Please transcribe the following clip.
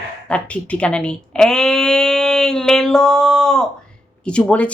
তার ঠিক ঠিকানা নেই। এই লেলো, কিছু বলেছি।